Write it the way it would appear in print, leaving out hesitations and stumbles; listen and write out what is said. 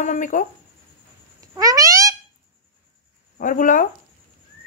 Mummy को और बुलाओ।